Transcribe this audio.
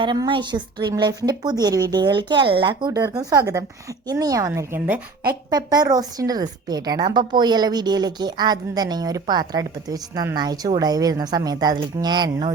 Aishu's dream ലൈഫിന്റെ പുതിയൊരു വീഡിയോയിലേക്ക് എല്ലാ കൂട്ടുകാർക്കും സ്വാഗതം. ഇന്ന് ഞാൻ വന്നിരിക്കുന്നത് എഗ് പെപ്പർ റോസ്റ്റിന്റെ റെസിപ്പി ആയിട്ടാണ്. അപ്പോൾ പോയല്ലോ വീഡിയോയിലേക്ക്. ആദ്യം തന്നെ ഞാൻ ഒരു പാത്രം അടുപ്പത്ത് വെച്ച് നന്നായി ചൂടായി വരുന്ന സമയത്ത് അതിലേക്ക് ഞാൻ എണ്ണ